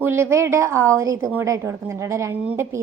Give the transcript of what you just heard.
ഉലുവയുടെ ആ ഒരു ഇതും കൂടെ ഇട്ട് കൊടുക്കുന്നുണ്ട് കേട്ടോ. 2 പീസ്.